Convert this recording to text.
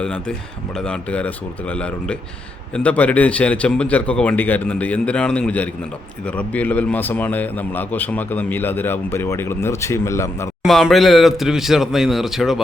അതിനകത്ത് നമ്മുടെ നാട്ടുകാരെ സുഹൃത്തുക്കളെല്ലാവരും ഉണ്ട്. എന്താ പരിപാടി എന്ന് വെച്ചാൽ ചെമ്പും ചെറുക്കൊക്കെ വണ്ടി കയറ്റുന്നുണ്ട്. എന്തിനാണെന്ന് നിങ്ങൾ വിചാരിക്കുന്നുണ്ടോ? ഇത് റബീഉൽ അവ്വൽ മാസമാണ്. നമ്മൾ ആഘോഷമാക്കുന്ന മീലാദ് രാവും പരിപാടികളും നേർച്ചയും എല്ലാം നടത്തും. മാമ്പഴയിലെല്ലാവരും ഒത്തൊരുമിച്ച് നടത്തുന്ന ഈ നേർച്ചയുടെ